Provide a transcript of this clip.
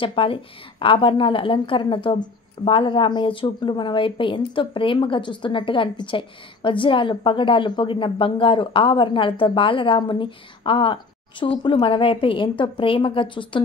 చెప్పాలి. ఆభరణాల అలంకరణతో బాలరామయ్య చూపులు మన వైపే ఎంతో ప్రేమగా చూస్తున్నట్టుగా అనిపించాయి. వజ్రాలు పగడాలు పొగిడిన బంగారు ఆభరణాలతో బాలరాముని ఆ చూపులు మన వైపే ఎంతో ప్రేమగా చూస్తున్న.